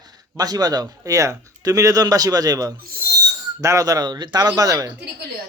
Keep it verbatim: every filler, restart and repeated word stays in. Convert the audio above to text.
বাঁশি বাজাও। ইয়া, তুমি রেদন বাঁশি বাজাইবা। দাঁড়াও দাঁড়াও, তারা বাজাবে। থ্রি কইলে।